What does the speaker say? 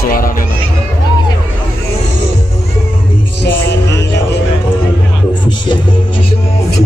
Suaranya. Bisa dilanjut. Official.